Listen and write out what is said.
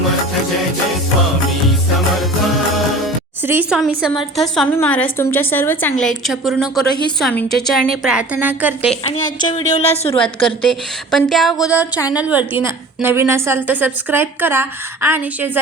जय जय स्वामी समर्थ. श्री स्वामी समर्थ. स्वामी महाराज तुमच्या सर्व चांगल्या इच्छा पूर्ण करो ही स्वामींच्या चरणी प्रार्थना करते आणि आजच्या व्हिडिओला सुरुवात करते. पण त्या अगोदर चॅनलवरती नवीन असाल तर सबस्क्राईब करा आणि शेजारी.